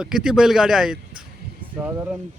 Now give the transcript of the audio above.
किती बैलगाड्या आहेत? साधारण.